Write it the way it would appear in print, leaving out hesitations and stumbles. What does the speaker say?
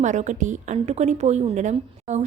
మరొకటి అంటుకొనిపోయి ఉండడం.